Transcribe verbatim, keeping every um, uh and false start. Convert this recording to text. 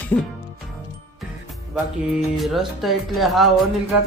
બાકી રસ્તા એટલે હા, અનિલ કાકા.